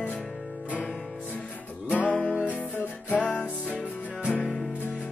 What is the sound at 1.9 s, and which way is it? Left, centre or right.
Music, left.